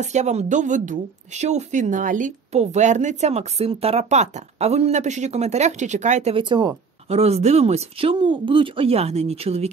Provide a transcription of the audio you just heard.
Я вам доведу, що у фіналі повернеться Максим Тарапата. А ви мені напишіть у коментарях, чи чекаєте ви цього. Роздивимось, в чому будуть одягнені чоловіки.